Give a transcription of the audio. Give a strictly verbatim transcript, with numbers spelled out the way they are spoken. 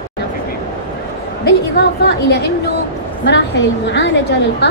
بالإضافة إلى أنه مراحل المعالجة للقهوة.